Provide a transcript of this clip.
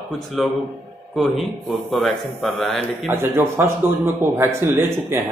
कुछ लोगों को ही कोवैक्सीन पड़ रहा है, लेकिन अच्छा, जो फर्स्ट डोज में कोवैक्सीन ले चुके हैं।